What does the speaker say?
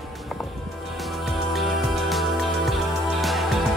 (no speech)